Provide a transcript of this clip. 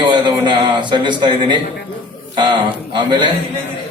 ಧನ್ಯವಾದವನ್ನ ಸಲ್ಲಿಸ್ತಾ ಇದ್ದೀನಿ. ಆಮೇಲೆ.